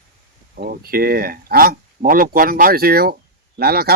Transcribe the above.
โอเค เอาบ่รบกวนบ่าวอิสราเอลหลายแล้วครับ